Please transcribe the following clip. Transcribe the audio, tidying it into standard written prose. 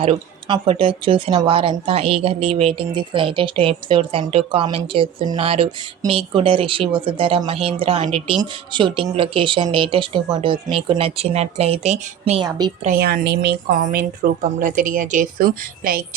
ఆ ఫొటోస్ చూసిన వారంతా "Eagerly waiting this latest episodes" అంటూ కామెంట్ చేస్తున్నారు. మీకు కూడా Rishi Vasudhara Mahendra and team shooting location latest photos మీకు నచ్చినట్లయితే మీ అభిప్రాయాన్ని మీ కామెంట్ రూపంలో తెలియజేస్తూ లైక్.